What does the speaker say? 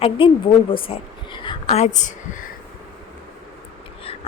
একদিন বলবো স্যার। আজ।